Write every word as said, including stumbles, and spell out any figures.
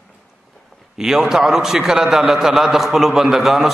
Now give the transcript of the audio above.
یو تعلق چې کله د الله تعالی د خپلو بندګانو.